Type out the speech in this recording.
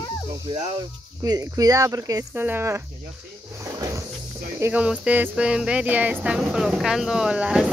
Con cuidado. Cuidado porque si no la van a... Y como ustedes pueden ver, ya están colocando las